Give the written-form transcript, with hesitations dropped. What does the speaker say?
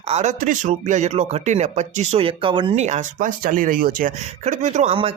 38 રૂપિયા જેટલો ઘટીને 2551ની આસપાસ ચાલી રહ્યો છે. ખેડૂત મિત્રો, આમાં.